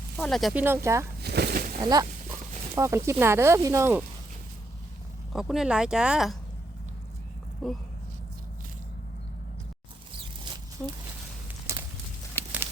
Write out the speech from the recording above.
พอแล้วจ้ะพี่น้องจ้า ไปละ พ้อกันคลิปหน้าเด้อพี่น้อง ขอบคุณหลายๆ จ้า